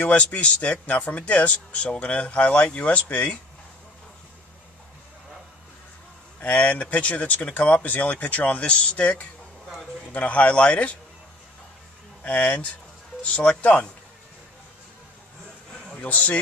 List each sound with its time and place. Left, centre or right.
0.0 s a man's voice: left
6.4 s a man's voice: left
10.1 s a man's voice: left
12.2 s a man's voice: left
16.0 s a man's voice: left